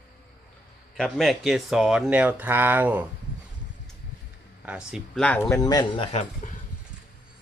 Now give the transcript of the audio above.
ครับแม่เกสรแนวทาง10ล่างแม่นๆนะครับ